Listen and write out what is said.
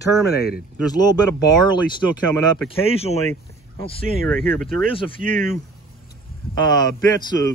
Terminated. There's a little bit of barley still coming up occasionally. I don't see any right here, but there is a few bits of